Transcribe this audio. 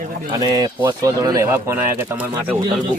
અને 500 જણાને એવા ફોન આવ્યા કે તમારા માટે હોટલ બુક.